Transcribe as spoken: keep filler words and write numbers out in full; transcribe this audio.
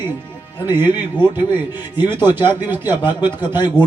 અને એવી ગોઠવે, એવી તો ચાર દિવસથી આ ભાગવત કથા.